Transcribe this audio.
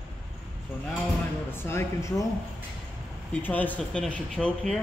So now when I go to side control, he tries to finish a choke here.